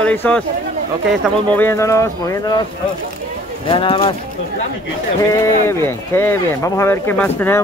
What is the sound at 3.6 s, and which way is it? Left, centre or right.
Speech, centre.